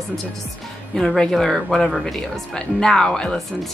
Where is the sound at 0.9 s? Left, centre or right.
Centre.